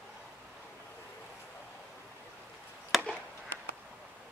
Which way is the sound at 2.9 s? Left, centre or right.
Centre.